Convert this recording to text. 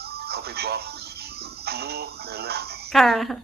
เขาไปบอกหมู่นั่นนะ ค่ะ